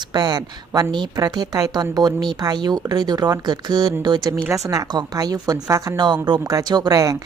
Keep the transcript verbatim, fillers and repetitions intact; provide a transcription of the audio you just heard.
แปด วันนี้ประเทศไทยตอนบนมีพายุฤดูร้อนเกิดขึ้น โดยจะมีลักษณะของพายุฝนฟ้าคะนองลมกระโชกแรง